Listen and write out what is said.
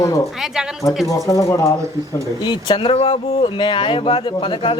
ఆయన జగన్. ప్రతి ఒక్కళ్ళు కూడా ఆలోచిస్తుంది. ఈ చంద్రబాబు మే ఆయబాద్ పథకాలు.